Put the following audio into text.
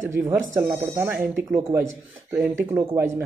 Reverse चलना पड़ता है ना, एंटी क्लॉकवाइज। तो एंटी क्लॉकवाइज में।